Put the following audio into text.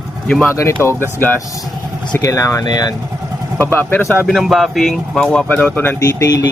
Yung mga ganito, gas-gas, kasi kailangan na yan. Pero sabi ng buffing, makuha pa daw to ng detailing.